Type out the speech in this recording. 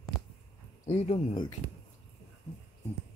Are you done looking?